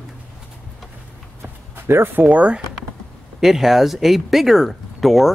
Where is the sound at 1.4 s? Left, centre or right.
Right.